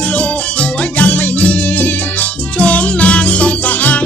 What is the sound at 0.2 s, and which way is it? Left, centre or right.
Music, left.